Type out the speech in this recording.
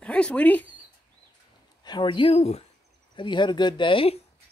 Hi, sweetie. How are you? Have you had a good day?